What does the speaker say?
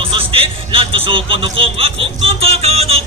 そしてなんと証拠のコンはコンコン豊川の。